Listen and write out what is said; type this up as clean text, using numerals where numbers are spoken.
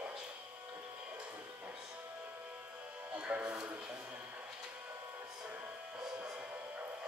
Watch. Good, good, yes. I'll try to remember the chin here.